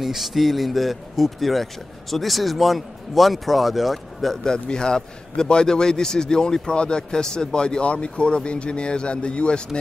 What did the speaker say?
Steel in the hoop direction. So this is one product that we have. By the way, this is the only product tested by the Army Corps of Engineers and the U.S.